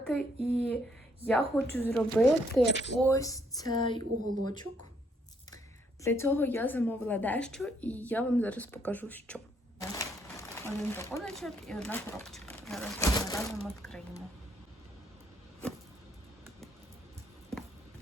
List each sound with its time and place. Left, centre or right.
0.0 s speech: centre
2.6 s speech: left
3.0 s a woman's voice: centre
6.0 s a woman's voice: centre
9.9 s crumpling: centre
11.2 s a woman's voice: centre